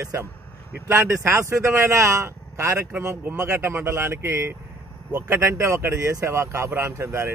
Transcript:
చేశాం. ఇట్లాంటి శాశ్వతమైన కార్యక్రమం గుమ్మగట్ట మండలానికి ఒక్కటంటే ఒక్కటి చేసేవా కాపు రామచంద్రారెడ్డి?